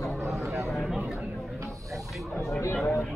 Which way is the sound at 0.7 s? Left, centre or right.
Centre.